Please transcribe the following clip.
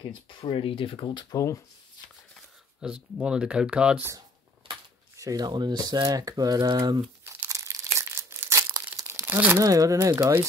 It's pretty difficult to pull. As one of the code cards. Show you that one in a sec, but I don't know, guys.